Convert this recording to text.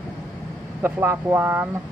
The flap 1.